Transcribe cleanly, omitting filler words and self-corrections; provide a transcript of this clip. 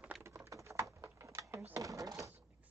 Here's the first.